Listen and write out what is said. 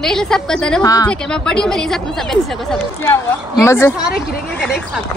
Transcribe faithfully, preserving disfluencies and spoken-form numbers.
मेरे लिए सब कजन है वो। हाँ। मुझे क्या, मैं बड़ी हूँ, मेरी इज्जत में सब सब सब। क्या हुआ? मजे। सारे गिरेंगे एक साथ।